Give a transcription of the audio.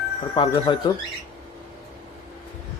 আর পারবে হয়তো।